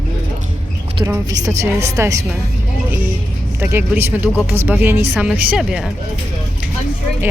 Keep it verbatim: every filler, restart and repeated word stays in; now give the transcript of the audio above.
Którą w istocie jesteśmy. I tak jak byliśmy długo pozbawieni samych siebie.